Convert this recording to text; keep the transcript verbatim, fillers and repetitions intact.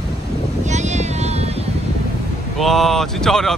와, 진짜 화려하다.